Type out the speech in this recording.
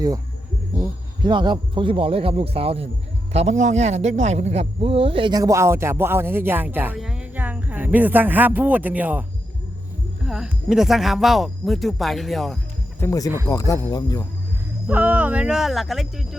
อยู่ โอ้พี่น้องครับผมสิบอกเลยครับลูกสาวนี่ถามมันงอแงนะเด็กน้อยคนนึงครับเว้ยไอ้หยังก็บ่เอาจ้ะบ่เอาหยังจักอย่างจ้ะ เอายังยังค่ะ มีแต่สั่งห้ามพูดอย่างเดียว ค่ะ มีแต่สั่งห้ามเว้ามือจูบปากอย่างเดียวจะมือสิมากอกซับหัวมันอยู่ พ่อแม่นว่าหลักก็เลยจู